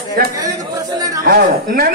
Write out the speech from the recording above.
ಹೌದು.